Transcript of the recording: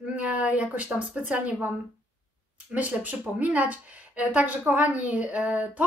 jakoś tam specjalnie Wam, myślę, przypominać. Także kochani, to